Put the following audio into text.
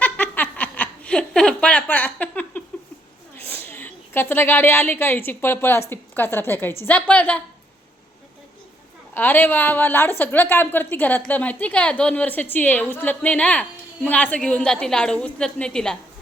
पळा पळा. कचरा गाडी आली का हिची पळपळ असती कचरा फेकायची. जा पळ जा. अरे वा वा, लाडू सगळं काम करते घरातलं, माहिती का? 2 वर्षाची आहे, उचलत नाही ना, मग असं घेऊन जाते लाडू, उचलत नाही तिला.